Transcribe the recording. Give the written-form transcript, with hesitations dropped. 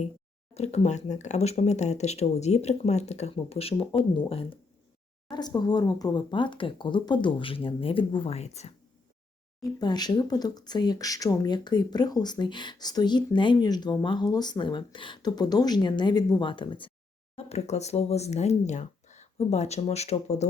Прикметник. А ви ж пам'ятаєте, що у дієприкметниках ми пишемо одну «н». Зараз поговоримо про випадки, коли подовження не відбувається. І перший випадок – це якщо м'який приголосний стоїть не між двома голосними, то подовження не відбуватиметься. Наприклад, слово «знання». Ми бачимо, що подовження